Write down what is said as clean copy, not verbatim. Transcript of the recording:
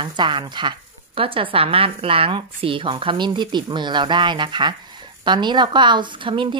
จานค่ะ ก็จะสามารถล้างสีของขมิ้นที่ติดมือเราได้นะคะ ตอนนี้เราก็เอาขมิ้นที่